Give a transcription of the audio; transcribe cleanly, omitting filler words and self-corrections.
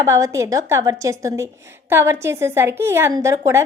ప్రభావతి ఏదో కవర్ చేస్తుంది. కవర్ చేసేసరికి అందరూ కూడా.